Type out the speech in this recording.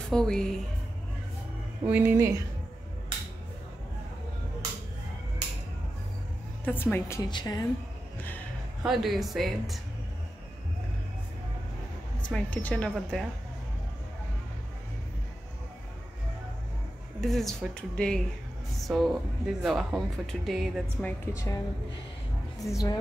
Before we nini. That's my kitchen. How do you say it? It's my kitchen over there. This is for today. So this is our home for today. That's my kitchen. This is where.